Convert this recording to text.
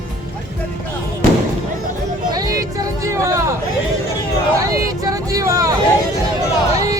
జై చిరంజీవ, జై చిరంజీవ, జై.